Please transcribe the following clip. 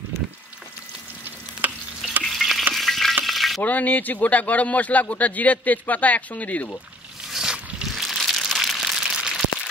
ফোড়নে নিয়েছি গোটা গরম মশলা, গোটা জিরে, তেজপাতা একসঙ্গে দিয়ে দেবো।